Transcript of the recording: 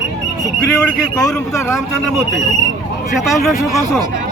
సుగ్రీవుడికి కౌరింపుతాడు రామచంద్రమూర్తి సీతాన్వేషణ కోసం.